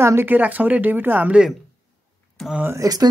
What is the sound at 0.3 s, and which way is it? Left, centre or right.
Speech, right.